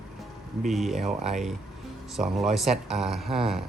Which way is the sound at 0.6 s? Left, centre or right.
Centre.